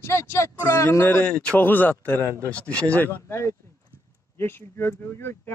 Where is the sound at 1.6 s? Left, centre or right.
Left.